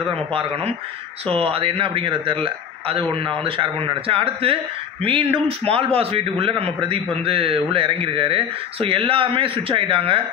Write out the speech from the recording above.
நம்ம பார்க்கணும். ஸோ அது என்ன அப்படிங்கிறது தெரில. அது ஒன்று நான் வந்து ஷேர் பண்ண நினச்சேன். அடுத்து மீண்டும் ஸ்மால் பாஸ் வீட்டுக்குள்ளே நம்ம பிரதீப் வந்து உள்ளே இறங்கியிருக்காரு. ஸோ எல்லாமே சுவிட்ச் ஆகிட்டாங்க.